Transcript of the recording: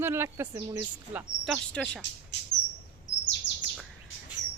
সুন্দর লাগতেছে মরিচগুলা, টসটসা।